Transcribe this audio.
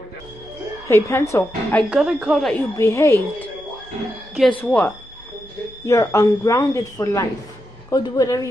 Hey, Pencil, I got a call that you behaved. Guess what? You're ungrounded for life. Go do whatever you